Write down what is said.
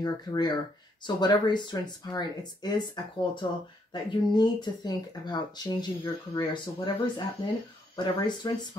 Your career. So whatever is transpiring, it is a call that you need to think about changing your career. So whatever is happening, whatever is transpiring.